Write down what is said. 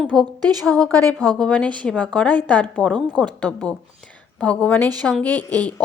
ভক্তি সহকারে ভগবানের সেবা করাই তার পরম কর্তব্য। ভগবানের সঙ্গে এই।